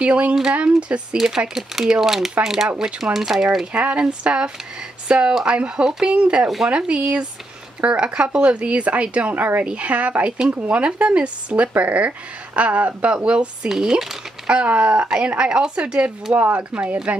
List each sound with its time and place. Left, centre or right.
0.0 s a woman's voice: right
1.1 s speech: centre
3.7 s a woman's voice: right
5.9 s speech: centre
6.1 s a woman's voice: right
9.3 s speech: right
9.6 s speech: right
13.7 s speech: centre
14.5 s a woman's voice: right
16.3 s speech: right